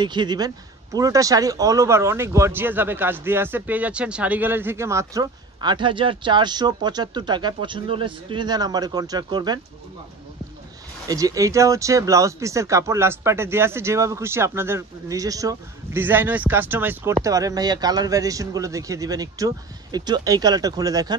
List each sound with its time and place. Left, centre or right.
0.0 s speech: centre
11.1 s speech: centre